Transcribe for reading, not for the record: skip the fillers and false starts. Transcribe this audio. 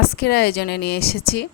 আজকের আয়োজনে নিয়ে এসেছি।